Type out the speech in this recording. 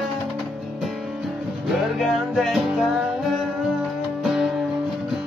Bergandeng tangan.